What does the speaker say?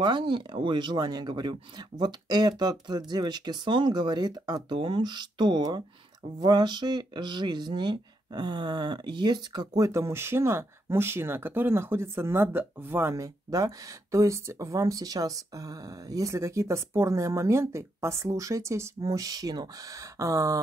Ой, желание говорю. Вот этот, девочки, сон говорит о том, что в вашей жизни есть какой-то мужчина, который находится над вами, да, то есть вам сейчас, если какие-то спорные моменты, послушайтесь мужчину.